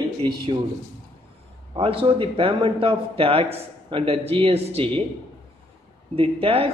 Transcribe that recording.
Issued. Also, the payment of tax under GST, the tax.